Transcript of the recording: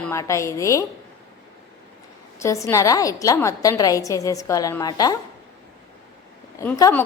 అనమాట ఇది. చూస్తున్నారా, ఇట్లా మొత్తం డ్రై చేసేసుకోవాలన్నమాట. ఇంకా.